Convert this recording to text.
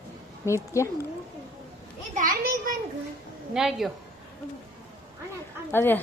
મિત ક્યાં? એ ધાર્મિક બન ઘર. ન્યા ગયો. અરે.